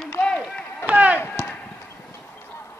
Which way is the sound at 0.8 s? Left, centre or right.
Right.